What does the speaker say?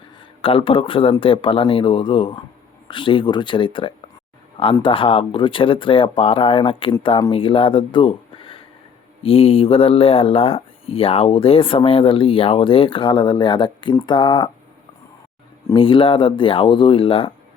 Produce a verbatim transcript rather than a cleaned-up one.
ಕಲ್ಪವೃಕ್ಷದಂತೆ ಫಲ ನೀಡುವುದು ಶ್ರೀ ಗುರುಚರಿತ್ರೆ. ಅಂತಹ ಗುರುಚರಿತ್ರೆಯ ಪಾರಾಯಣಕ್ಕಿಂತ ಮಿಗಿಲಾದದ್ದು ಈ ಯುಗದಲ್ಲೇ ಅಲ್ಲ, ಯಾವುದೇ ಸಮಯದಲ್ಲಿ, ಯಾವುದೇ ಕಾಲದಲ್ಲಿ ಅದಕ್ಕಿಂತ ಮಿಗಿಲಾದದ್ದು ಯಾವುದೂ ಇಲ್ಲ.